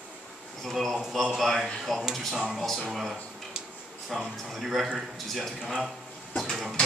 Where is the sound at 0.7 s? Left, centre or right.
Centre.